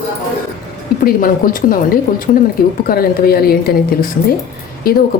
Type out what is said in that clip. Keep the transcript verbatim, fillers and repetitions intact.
ఇప్పుడు ఇది మనం కొలుచుకుందామండి. కొలుచుకుంటే మనకి ఉప్పు కారాలు ఎంత వేయాలి ఏంటి అనేది తెలుస్తుంది. ఏదో ఒక.